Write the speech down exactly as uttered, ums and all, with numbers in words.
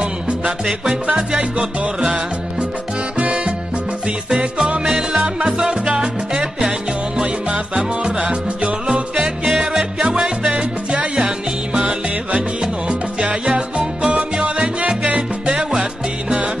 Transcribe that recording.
Date cuenta si hay cotorra. Si se comen las mazorcas, este año no hay mazamorra. Yo lo que quiero es que agüite si hay animales dañinos, si hay algún comio de ñeque, de guatina.